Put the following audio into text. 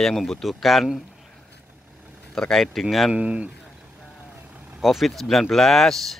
Yang membutuhkan terkait dengan COVID-19.